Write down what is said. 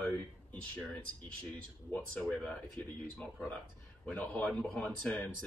insurance issues whatsoever if you're to use my product. We're not hiding behind terms.